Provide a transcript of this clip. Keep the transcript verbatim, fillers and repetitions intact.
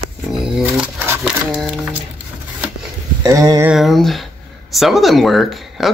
And some of them work.